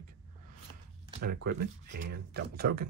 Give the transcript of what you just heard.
An equipment and double token.